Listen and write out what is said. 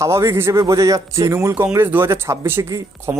স্বাভাবিক হিসেবে বোঝা যাচ্ছে। তৃণমূল কংগ্রেস 2026-এ কি ক্ষমতা